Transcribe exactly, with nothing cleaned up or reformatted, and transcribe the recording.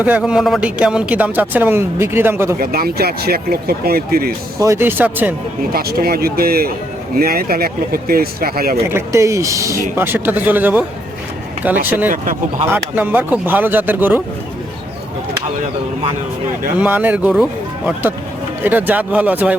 এখন মোটামুটি কেমন কি দাম চাচ্ছেন এবং বিক্রি দাম কত? এটা দাম চাচ্ছি এক লক্ষ পঁয়ত্রিশ। পঁয়ত্রিশ চাচ্ছেন। কাস্টমার যদি নেয় তাহলে এক লক্ষ তেইশ রাখা যাবে। এক লাখ তেইশ। পাশেরটাতে চলে যাব। কালেকশনের একটা খুব ভালো আট নাম্বার, খুব ভালো জাতের গরু। খুব ভালো জাতের গরু, মানের গরু এটা। মানের গরু, অর্থাৎ এটা জাত ভালো আছে ভাই।